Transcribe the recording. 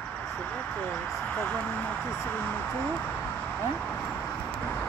C'est vrai que si t'as jamais monté sur une moto, hein?